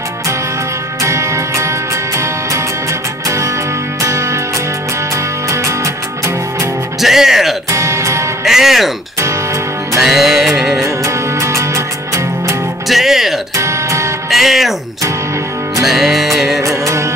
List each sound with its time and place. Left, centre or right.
1.0 s music: right
7.0 s music: centre
7.7 s music: right
8.5 s music: centre
10.0 s music: centre
11.4 s music: right
12.8 s music: centre
13.6 s music: right
14.3 s music: centre
15.8 s music: centre
16.6 s music: right